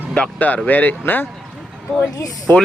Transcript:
Doctor, very ना? Police.